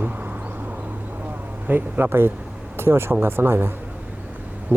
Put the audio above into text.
เฮ้ย เราไปเที่ยวชมกันสักหน่อยไหม?